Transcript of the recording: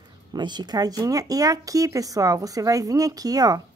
Uma esticadinha. E aqui, pessoal, você vai vir aqui, ó.